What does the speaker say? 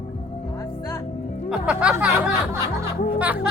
아싸!